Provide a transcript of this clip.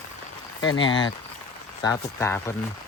แค่เนี่ยสาวตุ๊กตาเพิ่น